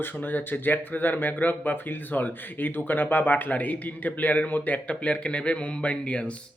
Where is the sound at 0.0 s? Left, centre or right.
Left.